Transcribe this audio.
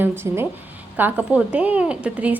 వచ్చింది. కాకపోతే ఇట్లా 3.